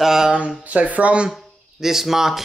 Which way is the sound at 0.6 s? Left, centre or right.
Right.